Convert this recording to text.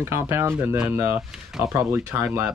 Compound, and then I'll probably time lapse.